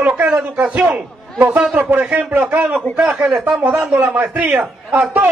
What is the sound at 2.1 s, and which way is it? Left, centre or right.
Speech, right.